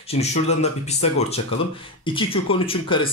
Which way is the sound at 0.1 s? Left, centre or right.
Centre.